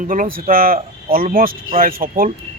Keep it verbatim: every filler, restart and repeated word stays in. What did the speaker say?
আন্দোলন সেটা অলমোস্ট প্রায় সফল।